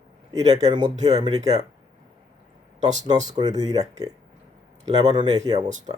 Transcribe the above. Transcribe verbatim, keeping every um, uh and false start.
ইরাকের মধ্যেও আমেরিকা তছনছ করে দিয়ে ইরাককে, লেবাননে একই অবস্থা।